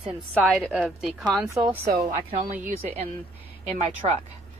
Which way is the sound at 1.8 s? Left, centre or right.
Right.